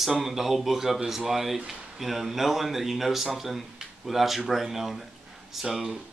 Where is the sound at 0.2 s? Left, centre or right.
Centre.